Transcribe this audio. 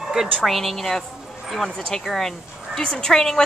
Good training, you know, if you wanted to take her and do some training with.